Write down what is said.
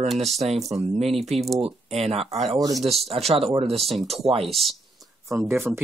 This thing from many people, and I ordered this. I tried to order this thing twice from different people.